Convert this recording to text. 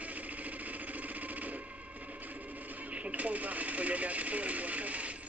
Ils sont trois au bar, il faut y aller à 3 ou à 4.